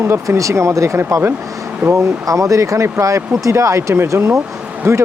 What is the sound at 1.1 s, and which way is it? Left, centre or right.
Speech, right.